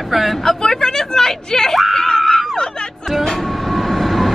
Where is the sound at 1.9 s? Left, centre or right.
Centre.